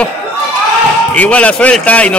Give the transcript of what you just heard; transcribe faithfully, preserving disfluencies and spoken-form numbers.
Igual la suelta y no.